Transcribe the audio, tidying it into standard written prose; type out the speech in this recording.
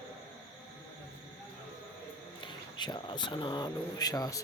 శాసనాలు.